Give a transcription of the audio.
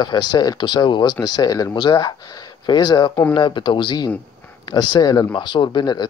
دفع السائل تساوي وزن السائل المزاح. فإذا قمنا بتوزين السائل المحصور بين.